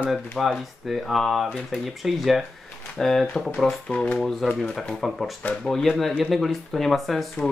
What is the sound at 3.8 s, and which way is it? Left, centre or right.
Speech, centre.